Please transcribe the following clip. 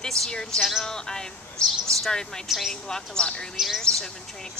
This year in general, I've started my training block a lot earlier, so I've been training.